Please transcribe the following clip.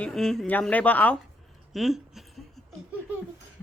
ยำได้บ่เอา